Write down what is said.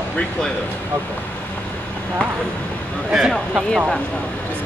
Replay those. Okay. Okay. Not near that.